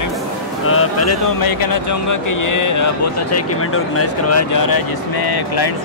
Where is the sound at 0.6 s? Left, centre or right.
Left.